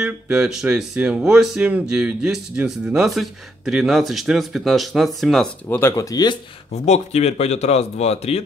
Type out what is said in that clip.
5, 6, 7, 8, 9, 10, 11, 12, 13, 14, 15, 16, 17. Вот так вот есть. В бок теперь пойдет раз, два, три.